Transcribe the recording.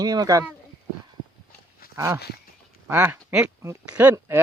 นี่มากัน เอา มามิกขึ้น